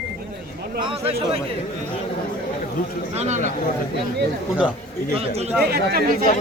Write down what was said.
কোনটা?